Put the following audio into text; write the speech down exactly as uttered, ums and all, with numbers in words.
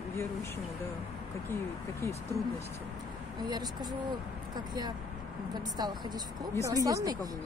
Верующему, да, какие, какие есть трудности? Я расскажу, как я вот стала ходить в клуб православный. Если Есть таковые.